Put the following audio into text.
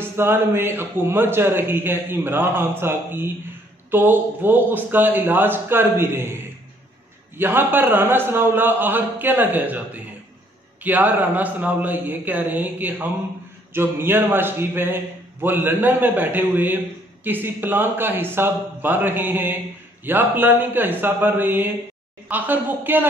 पाकिस्तान में हुकूमत चल रही है इमरान खान साहब की, तो वो उसका इलाज कर भी रहे हैं। यहाँ पर राना सनाउल्लाह आखिर कहना क्या चाहते हैं? क्या राना सनाउल्लाह ये कह रहे हैं कि हम जो मियां नवाज शरीफ हैं वो लंदन में बैठे हुए किसी प्लान का हिस्सा बन रहे हैं या प्लानिंग का हिस्सा बन रहे हैं? आखिर वो कहना